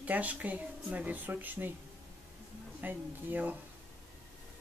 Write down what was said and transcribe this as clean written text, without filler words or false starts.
Тяжкой на височный отдел.